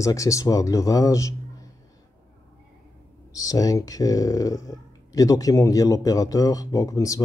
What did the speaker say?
Accessoires de levage. 5. Les documents ديال l'opérateur. Donc بالنسبة.